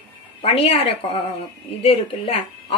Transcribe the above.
பணியார இது இருக்குல்ல,